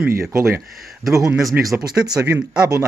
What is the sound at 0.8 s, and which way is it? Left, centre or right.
Speech, centre.